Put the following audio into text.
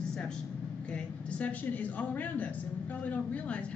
Deception, okay? Deception is all around us, and we probably don't realize